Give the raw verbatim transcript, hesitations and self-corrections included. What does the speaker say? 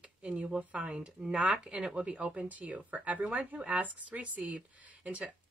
and you will find. Knock, and it will be open to you. For everyone who asks, received, and to